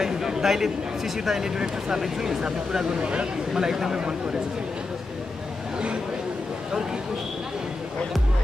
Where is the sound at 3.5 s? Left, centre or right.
Centre.